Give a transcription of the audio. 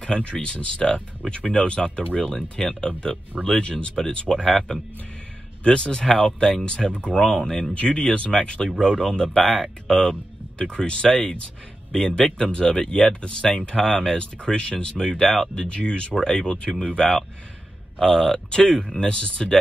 Countries and stuff, which we know is not the real intent of the religions, but it's what happened. This is how things have grown. And Judaism actually rode on the back of the Crusades, being victims of it, yet at the same time as the Christians moved out, the Jews were able to move out too. And this is today.